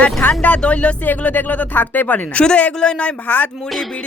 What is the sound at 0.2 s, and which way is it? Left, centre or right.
Speech, left.